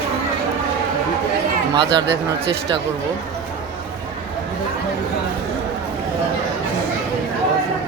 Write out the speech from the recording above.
মাজার দেখানোর চেষ্টা করব।